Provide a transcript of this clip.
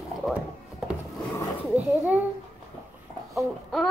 To hit it.